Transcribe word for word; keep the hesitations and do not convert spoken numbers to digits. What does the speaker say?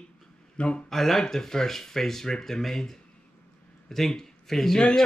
No. I like the first FASERIP they made. I think FASERIP Yeah, yeah.